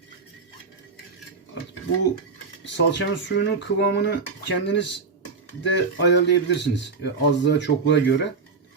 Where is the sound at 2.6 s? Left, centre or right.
Left.